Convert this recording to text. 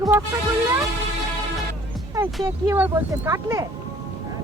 বস্তা করলে? এই সে কি আবার বলছেন, কাটলে?